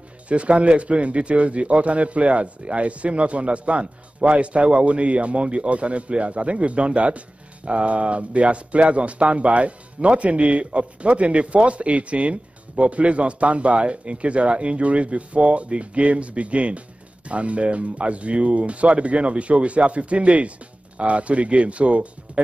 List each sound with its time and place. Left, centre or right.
0.3 s speech: right